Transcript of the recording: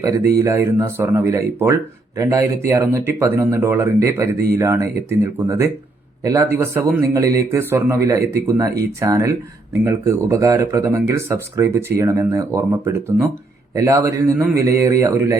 പരിധിയിലായിരുന്ന സ്വർണ്ണവില ഇപ്പോൾ 2611 ഡോളറിന്റെ പരിധിയിലാണ് എത്തി നിൽക്കുന്നത്. എല്ലാ ദിവസവും നിങ്ങളിലേക്ക് സ്വർണ്ണവില എത്തിക്കുന്ന ഈ ചാനൽ നിങ്ങൾക്ക് ഉപകാരപ്രദമെങ്കിൽ സബ്സ്ക്രൈബ് ചെയ്യണമെന്ന് ഓർമ്മപ്പെടുത്തുന്നു. എല്ലാവരിൽ നിന്നും വിലയേറിയ ഒരു.